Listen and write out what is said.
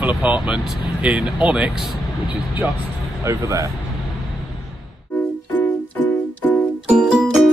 Apartment in Onyx, which is just over there.